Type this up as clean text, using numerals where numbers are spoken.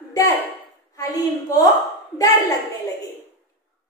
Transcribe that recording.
डर। हलीम को डर लगने लगे।